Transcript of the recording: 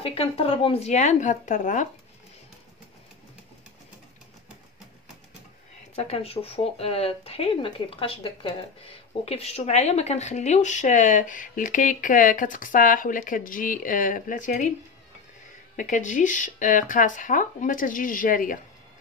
في كنطربوا مزيان بهاد الطراب حتى كنشوفوا الطحين ما كيبقاش داك. وكيف شفتوا معايا ما كنخليوش الكيك كتقصاح ولا كتجي بلاتي ريم، ما كتجيش قاصحة وما تجيش جارية.